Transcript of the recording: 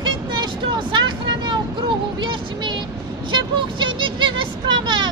Chytneš toho záchranného kruhu, věř mi, že Bůh tě nikdy nesklame.